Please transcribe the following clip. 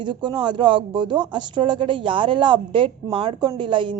ಇದಕ್ಕೂ ಆದರೂ ಆಗ್ಬೋದು. ಅಷ್ಟರೊಳಗಡೆ ಯಾರೆಲ್ಲ ಅಪ್ಡೇಟ್ ಮಾಡ್ಕೊಂಡಿಲ್ಲ.